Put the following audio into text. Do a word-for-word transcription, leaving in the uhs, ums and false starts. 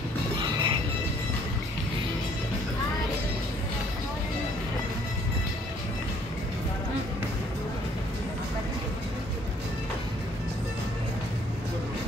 (no speech)